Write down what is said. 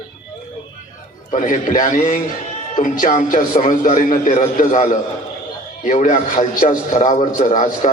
पण हे प्लॅनिंग तुमच्या आमच्या समजदारीनं ते रद्द झालं. एवढ्या खालच्या स्तरावरचं राजकारण.